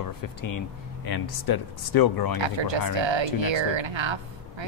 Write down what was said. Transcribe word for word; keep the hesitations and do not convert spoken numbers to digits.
Over fifteen and st- still growing. I think we're After just a hiring two next week. year and a half, right?